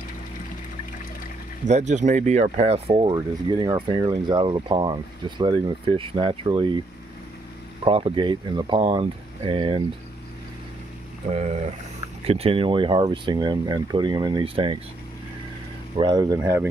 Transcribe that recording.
That just may be our path forward, is getting our fingerlings out of the pond, just letting the fish naturally propagate in the pond and continually harvesting them and putting them in these tanks, rather than